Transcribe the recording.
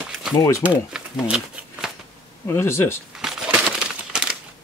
More is more. What is this?